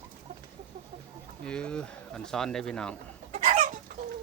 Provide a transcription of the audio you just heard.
เออ ออนซอนเด้พี่น้อง